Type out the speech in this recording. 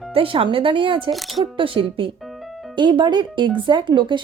তাই সামনে দাঁড়িয়ে আছে ছোট্ট শিল্পী। এই বাড়ির এক্স্যাক্ট লোকেশন।